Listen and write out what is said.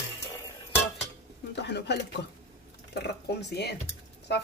صافي نطحنو بحال هكا، ترقو مزيان. صافي.